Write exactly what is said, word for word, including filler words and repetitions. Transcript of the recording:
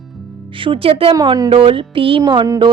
Sucheta Mondal, P Mondal.